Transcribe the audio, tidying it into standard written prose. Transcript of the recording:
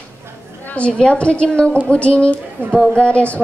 Живял преди много години в България.